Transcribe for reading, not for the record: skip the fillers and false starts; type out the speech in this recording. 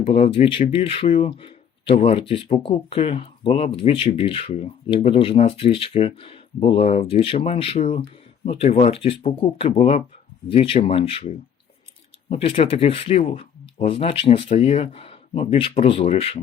Була вдвічі більшою, то вартість покупки була б вдвічі більшою. Якби довжина стрічки була вдвічі меншою, ну, то й вартість покупки була б вдвічі меншою. Ну, після таких слів означення стає, ну, більш прозорішим.